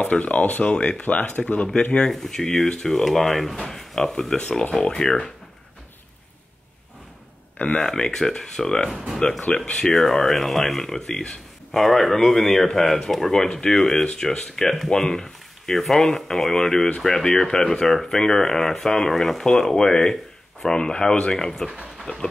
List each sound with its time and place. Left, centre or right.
0.0 s speech: left
7.5 s speech: left
7.8 s speech: centre
8.9 s speech: centre
9.7 s speech: centre
22.0 s a sound: centre